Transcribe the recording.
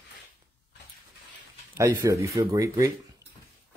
How you feel? Do you feel great, great?